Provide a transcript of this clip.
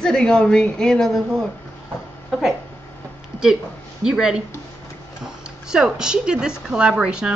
Sitting on me and on the floor. Okay, dude, you ready? So she did this collaboration. I